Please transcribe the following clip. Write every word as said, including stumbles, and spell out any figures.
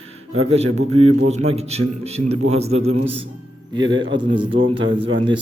Arkadaşlar, bu büyüyü bozmak için şimdi bu hazırladığımız yere adınızı, doğum tarihinizi ve anne